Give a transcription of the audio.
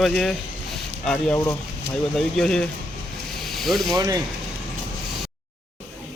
છે. આર્ય આવડો ભાઈબંધ આવી ગયો છે. Good morning.